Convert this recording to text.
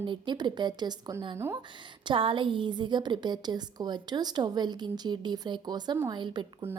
అన్నిటిని ప్రిపేర్ చేసుకున్నాను. చాలా ఈజీగా ప్రిపేర్ చేసుకోవచ్చు. స్టవ్ వెలిగించి డీప్ ఫ్రై కోసం ఆయిల్ పెట్టుకున్నాను.